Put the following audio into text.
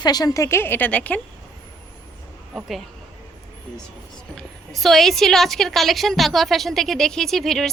Fashion থেকে এটা দেখেন। ওকে, সো এই ছিল আজকের কালেকশন, তাকওয়া ফ্যাশন থেকে দেখিয়েছি। ভিডিওর।